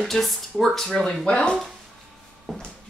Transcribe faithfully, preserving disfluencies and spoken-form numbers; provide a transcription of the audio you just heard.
It just works really well.